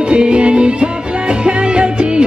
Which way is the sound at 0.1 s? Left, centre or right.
Right.